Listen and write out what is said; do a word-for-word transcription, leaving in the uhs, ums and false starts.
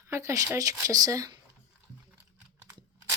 Arkadaşlar, açıkçası.